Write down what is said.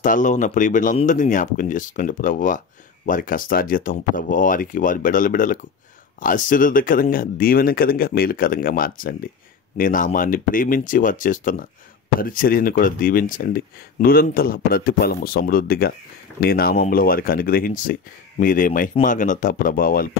కష్టాల్లో ఉన్న ప్రియబిడ్డలందరినీ జ్ఞాపకం చేసుకోండి ప్రభువా. వారి కష్టార్జితం ప్రభువా వారికి వారి బిడలకు ఆశీర్వాదకరంగా, దీవెనకరంగా, మేలుకరంగా మార్చండి. నీ నామాన్ని ప్రేమించి వారు చేస్తున్న పరిచర్యను కూడా దీవించండి. నూరంతల ప్రతిఫలము సమృద్ధిగా నీ నామంలో వారికి అనుగ్రహించి మీరే మహిమాఘనత ప్రభావాలు.